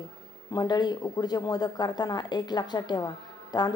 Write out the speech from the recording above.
मंडळी, उकडीचे मोदक करताना एक लक्षात ठेवा, तांदूळ.